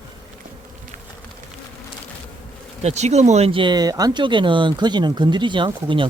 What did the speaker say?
자, 지금은 이제 안쪽에는 거지는 건드리지 않고 그냥.